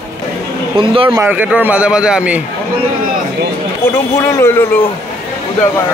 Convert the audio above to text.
সুন্দৰ মাৰ্কেটৰ মাজে মাজে আমি পদুম ফুলো লৈ ল'লো পূজাৰ কাৰণে।